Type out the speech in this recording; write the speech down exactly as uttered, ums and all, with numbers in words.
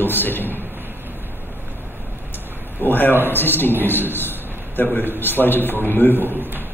Setting, or how existing uses that were slated for removal.